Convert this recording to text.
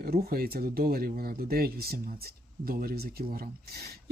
Рухається до доларів вона до 9,18 доларів за кілограм.